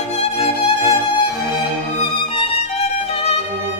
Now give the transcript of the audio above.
(no speech)